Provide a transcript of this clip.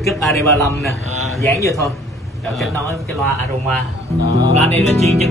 Cúp AD35 nè, dán vô thôi. Rồi kết nối với cái loa Aroma. Loa này là chuyên cho.